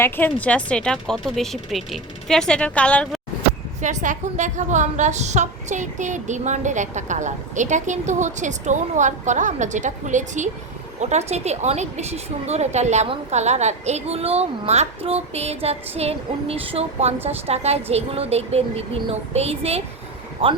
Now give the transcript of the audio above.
দেখেন জাস্ট এটা কত বেশি প্রিটি। ফিয়ার্স, এটার কালার। ফিয়ার্স, এখন দেখাবো আমরা সবচাইতে ডিমান্ডের একটা কালার। এটা কিন্তু হচ্ছে স্টোন ওয়ার্ক করা, আমরা যেটা খুলেছি ওটার চাইতে অনেক বেশি সুন্দর, এটা লেমন কালার। আর এগুলো মাত্র পেয়ে যাচ্ছেন 1950 টাকায়, যেগুলো দেখবেন বিভিন্ন পেজে।